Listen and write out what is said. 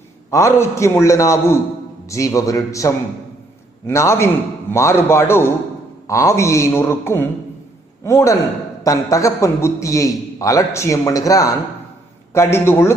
ஆரோக்கியமுள்ள நாவு ஜீவ விருட்சம், நாவின் மாறுபாடோ ஆவியை நொறுக்கும். மூடன் தன் தகப்பன் புத்தியை அலட்சியம் பண்ணுகிறான், கடிந்து.